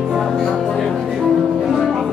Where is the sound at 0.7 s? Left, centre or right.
Centre.